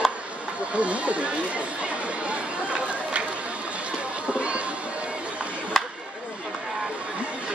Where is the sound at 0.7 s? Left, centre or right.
Right.